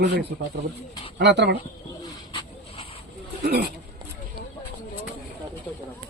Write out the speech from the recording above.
ಸ್ವಲ್ಪ ಹತ್ರ ಬನ್ನಿ ಅಣ್ಣ, ಹತ್ರ ಮಾಡು.